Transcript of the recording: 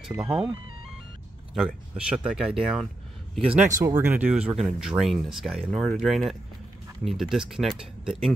To the home. Okay, let's shut that guy down, because next what we're going to do is we're going to drain this guy. In order to drain it, we need to disconnect the